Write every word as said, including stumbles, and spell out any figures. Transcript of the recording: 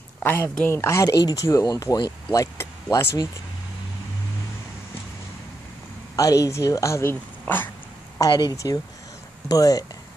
I have gained, I had eighty-two at one point, like last week. I had eighty-two, I have eighty, I had eighty-two, but